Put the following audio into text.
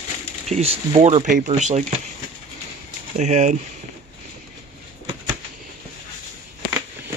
Piece border papers like they had.